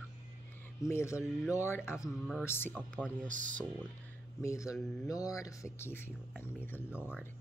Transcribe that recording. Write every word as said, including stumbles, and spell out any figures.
May the Lord have mercy upon your soul. May the Lord forgive you, and may the Lord